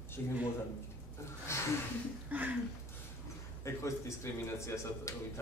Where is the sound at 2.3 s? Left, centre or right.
Right.